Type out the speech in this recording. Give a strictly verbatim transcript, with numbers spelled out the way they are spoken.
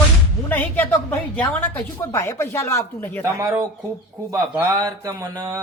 હું નહીં કહેતો કે ભાઈ જ્યાંવાના કશું કોઈ ભાઈએ પૈસા લેવા આવતું નહીં અત્યારે. તમારો ખૂબ ખૂબ આભાર કે મને.